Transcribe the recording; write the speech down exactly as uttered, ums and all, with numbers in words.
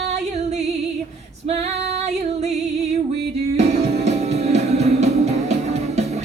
Smiley, smiley with you.